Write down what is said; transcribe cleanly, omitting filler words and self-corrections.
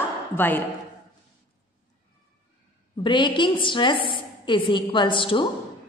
Wire. Breaking stress is equals to